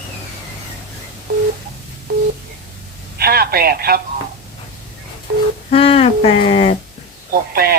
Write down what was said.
58ครับ 58 68